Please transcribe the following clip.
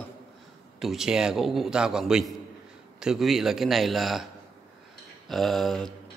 Tủ chè gỗ gụ ta Quảng Bình. Thưa quý vị là cái này là.